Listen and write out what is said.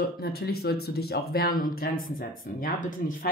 Natürlich sollst du dich auch wehren und Grenzen setzen. Ja, bitte nicht falsch.